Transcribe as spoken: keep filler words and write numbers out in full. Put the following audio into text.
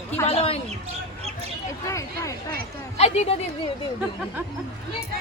কি ভালো হয়নি? এটা এটা এটা এটা। এই দি দে দি দে দি দে।